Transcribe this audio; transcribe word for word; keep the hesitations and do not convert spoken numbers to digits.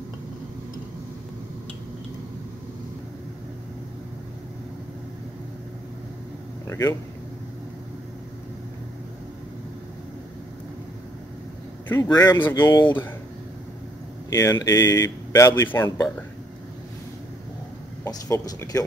There we go. Two grams of gold in a badly formed bar. Wants to focus on the kiln.